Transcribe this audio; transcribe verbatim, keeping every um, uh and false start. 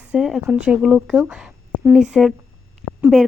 এখন সেগুলোকেও নিচে বের।